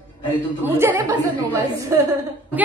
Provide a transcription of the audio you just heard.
अरे तुम तो मुझे नहीं पसंद हो बस।